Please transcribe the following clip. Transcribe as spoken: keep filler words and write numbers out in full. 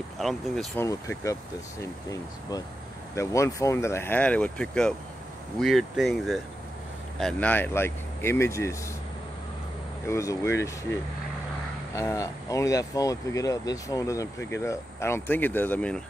I don't think this phone would pick up the same things, but that one phone that I had, it would pick up weird things at, at night, like images. It was the weirdest shit. Uh, only that phone would pick it up. This phone doesn't pick it up. I don't think it does. I mean,